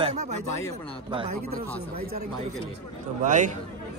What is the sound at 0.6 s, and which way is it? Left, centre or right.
Speech, centre.